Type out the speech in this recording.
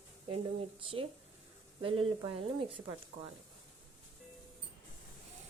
ఎండుమిర్చి, వెల్లుల్లిపాయలను మిక్సీ పట్టుకోవాలి.